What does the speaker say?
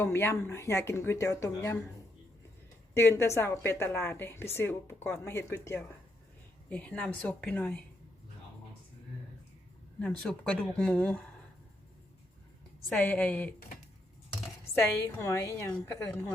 ต้มยำอยากกินก๋วยเตี๋ยวต้มยำตื่นแต่เช้าไปตลาดเด้ไปซื้ออุปกรณ์มาเฮ็ดก๋วยเตี๋ยว นี่น้ำซุปพี่หน่อย น้ำซุปกระดูกหมู ใส่หัวอีหยังก็เอิ้นหัว